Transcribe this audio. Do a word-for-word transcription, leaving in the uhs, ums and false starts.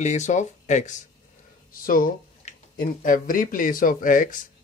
Place of x. So in every place of x,